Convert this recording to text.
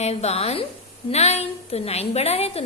1 9, तो 9 बड़ा है तो।